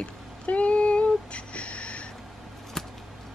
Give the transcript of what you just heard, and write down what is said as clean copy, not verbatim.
There.